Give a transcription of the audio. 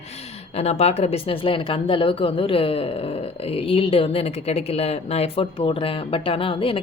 நான் பார்க்குற பிஸ்னஸில் எனக்கு அந்த அளவுக்கு வந்து ஒரு ஈல்டு வந்து எனக்கு கிடைக்கல. நான் எஃபோர்ட் போடுறேன், பட் ஆனால் வந்து எனக்கு.